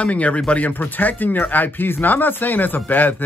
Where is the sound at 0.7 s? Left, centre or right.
Left.